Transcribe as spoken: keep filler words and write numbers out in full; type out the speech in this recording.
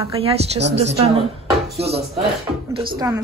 Так, а я сейчас Надо достану. Все достать. Достану.